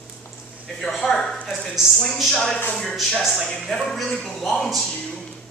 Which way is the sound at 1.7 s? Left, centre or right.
Centre.